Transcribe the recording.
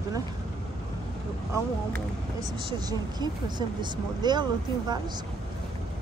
Né? Eu amo, amo esse vestidinho aqui, por exemplo, desse modelo, eu tenho vários.